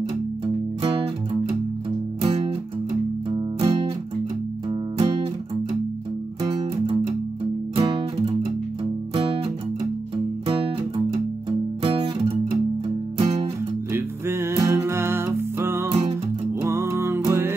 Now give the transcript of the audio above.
Living life on one way.